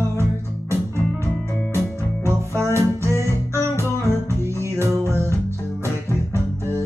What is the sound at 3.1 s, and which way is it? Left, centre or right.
Music, left.